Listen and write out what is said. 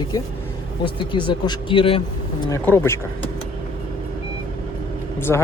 Ось такі з екошкіри. Коробочка.